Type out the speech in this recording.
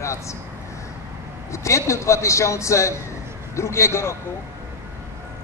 W kwietniu 2002 roku.